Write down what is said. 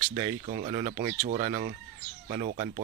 Day kung ano na pong itsura ng manukan po.